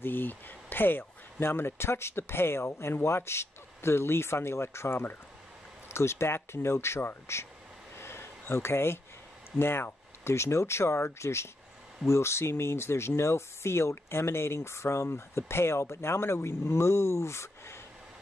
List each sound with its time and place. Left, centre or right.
0.0 s speech: left
5.9 s speech: left
8.0 s a sound: left
9.6 s speech: left